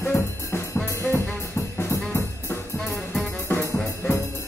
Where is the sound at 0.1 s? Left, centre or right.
Left.